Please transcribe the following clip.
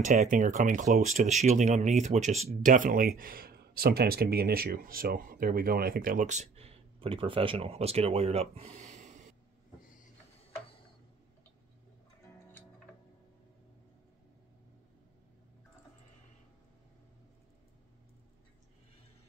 Contacting or coming close to the shielding underneath, which is definitely sometimes can be an issue. So there we go, and I think that looks pretty professional. Let's get it wired up.